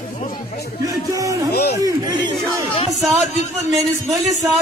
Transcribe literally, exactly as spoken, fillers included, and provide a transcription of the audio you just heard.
ये जान हमारी। साथ दितमुत मेनिस मलिस साथ।